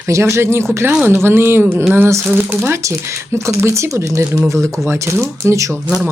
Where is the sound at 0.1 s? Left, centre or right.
Right.